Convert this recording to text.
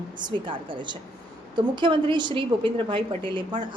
સ્વીકાર કર્યો છે. તો મુખ્યમંત્રી શ્રી ભૂપેન્દ્રભાઈ પટેલે પણ.